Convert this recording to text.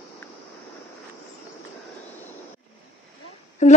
ल।